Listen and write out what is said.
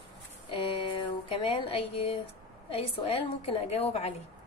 وكمان اي سؤال ممكن اجاوب عليه.